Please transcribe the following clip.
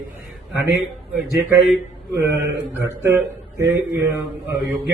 आणि जे काही घडतं ते योग्य.